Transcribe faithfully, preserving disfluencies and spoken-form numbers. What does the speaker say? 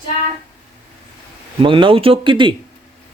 चार. मग नऊ चोक किती?